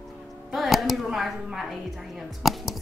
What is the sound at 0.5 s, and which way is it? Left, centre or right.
Speech, centre.